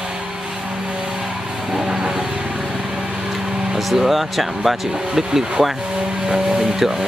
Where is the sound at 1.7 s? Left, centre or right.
Centre.